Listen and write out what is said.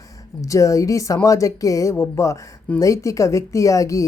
ಇಡೀ ಸಮಾಜಕ್ಕೆ ಒಬ್ಬ ನೈತಿಕ ವ್ಯಕ್ತಿಯಾಗಿ.